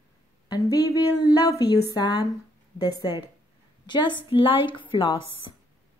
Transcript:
And we will love you, Sam, they said, just like Floss.